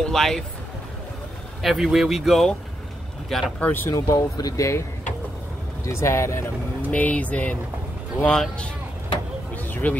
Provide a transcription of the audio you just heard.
Life everywhere we go. We got a personal bowl for the day. Just had an amazing lunch, which is really